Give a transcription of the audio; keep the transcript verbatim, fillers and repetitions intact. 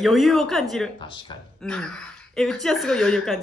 余裕を感じる。確かに。うん。え、うちはすごい余裕感じる。